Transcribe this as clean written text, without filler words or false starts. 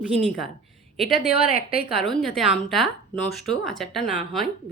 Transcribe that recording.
Vinegar. এটা দেওয়ার একটাই কারণ, যাতে আমটা নষ্ট আচারটা না হয়।